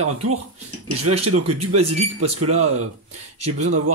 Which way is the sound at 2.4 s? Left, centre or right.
Right.